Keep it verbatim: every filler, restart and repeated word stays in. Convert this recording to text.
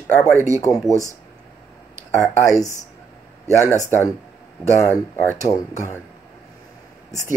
Her body decompose, her eyes, you understand, gone, her tongue gone. The state.